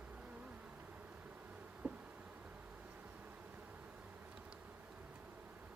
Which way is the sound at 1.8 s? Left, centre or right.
Right.